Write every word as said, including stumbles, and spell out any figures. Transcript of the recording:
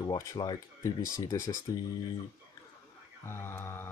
Watch like B B C. This is the uh,